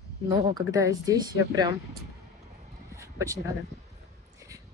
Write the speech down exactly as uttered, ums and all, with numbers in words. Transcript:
Но когда я здесь, я прям очень рада.